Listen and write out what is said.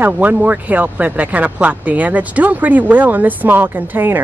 I have one more kale plant that I kind of plopped in that's doing pretty well in this small container.